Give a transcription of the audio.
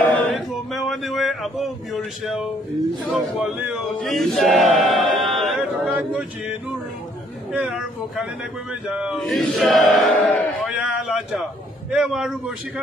Ètò mẹ́wàá níwé àbóhùn bí òrìṣẹ́ o. Tó wọlé o. Ètò ká gbòjì inú ru. Ẹ arúgbó kalẹ́ lẹ́gbẹ́ méjà o. Ọ̀yá alájà. Ẹ wà arúgbó ṣíkà.